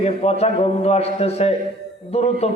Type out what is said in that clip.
পচা গন্ধ আসতেছে, দ্রুত।